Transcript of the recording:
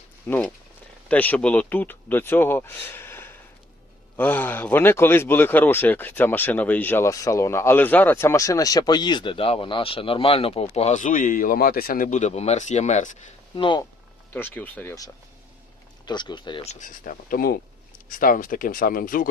Ну, те, що було тут, до цього. Вони колись були хороші, як ця машина виїжджала з салона. Але зараз ця машина ще поїздить, да? Вона ще нормально погазує і ламатися не буде, бо мерс є мерс. Ну, трошки устарівша. Трошки устарівша система. Тому ставимо з таким самим звуком.